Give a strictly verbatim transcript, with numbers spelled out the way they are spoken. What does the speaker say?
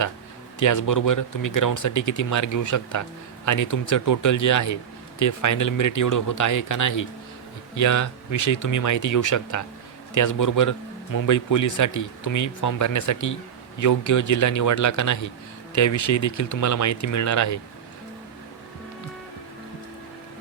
त्याचबरोबर तुम्ही ग्राउंडसाठी किती मार्क घेऊ शकता आणि तुमचं टोटल जे आहे ते फायनल मेरिट एवढं होत आहे का नाही याविषयी तुम्ही माहिती घेऊ शकता. त्याचबरोबर मुंबई पोलीससाठी तुम्ही फॉर्म भरण्यासाठी योग्य जिल्हा निवडला का नाही त्याविषयी देखील तुम्हाला माहिती मिळणार आहे.